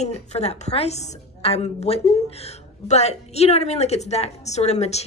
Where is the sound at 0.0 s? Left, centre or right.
Left.